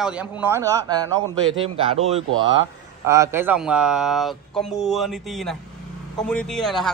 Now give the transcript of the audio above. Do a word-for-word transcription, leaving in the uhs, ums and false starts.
Thì em không nói nữa. Đây, nó còn về thêm cả đôi của à, cái dòng à, Community này. Community này là hàng.